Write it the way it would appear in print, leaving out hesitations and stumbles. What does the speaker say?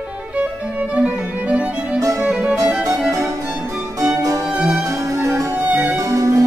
(no speech)